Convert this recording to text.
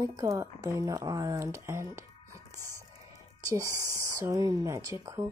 Got Lunar Island and it's just so magical.